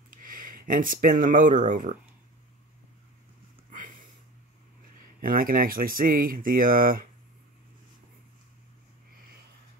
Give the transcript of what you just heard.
And spin the motor over. And I can actually see the